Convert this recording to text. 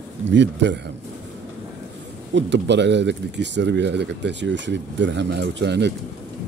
100 درهم، وتدبر على هذاك اللي كيسربي هذاك عطية شي 20 درهم عاوتانك.